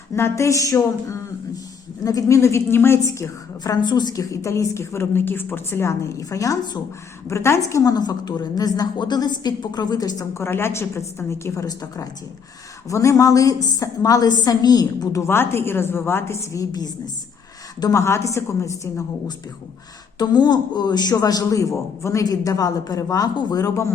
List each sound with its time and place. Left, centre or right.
0.1 s a woman's voice: left
3.0 s a woman's voice: left
3.6 s a woman's voice: left
4.1 s a woman's voice: left
7.9 s a woman's voice: left
10.3 s a woman's voice: left
11.6 s a man's voice: left
15.3 s a woman's voice: left
17.9 s a woman's voice: left
20.1 s a man's voice: left